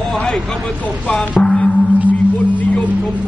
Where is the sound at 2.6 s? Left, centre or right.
Left.